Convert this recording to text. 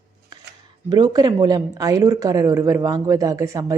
Broker மூலம் அயலூர்காரர் ஒருவர் வாங்குவதாக.